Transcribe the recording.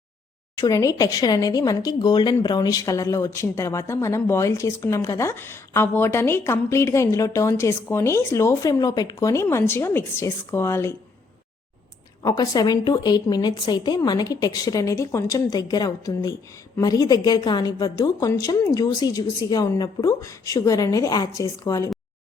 చూడండి, టెక్స్చర్ అనేది మనకి గోల్డెన్ బ్రౌనిష్ కలర్లో వచ్చిన తర్వాత మనం బాయిల్ చేసుకున్నాం కదా, ఆ వాటర్ని కంప్లీట్గా ఇందులో టర్న్ చేసుకొని స్లో ఫ్లేమ్లో పెట్టుకొని మంచిగా మిక్స్ చేసుకోవాలి. ఒక 7 to 8 minutes అయితే మనకి టెక్స్చర్ అనేది కొంచెం దగ్గర అవుతుంది. మరీ దగ్గర కానివ్వద్దు, కొంచెం జ్యూసీ జ్యూసీగా ఉన్నప్పుడు షుగర్ అనేది యాడ్ చేసుకోవాలి.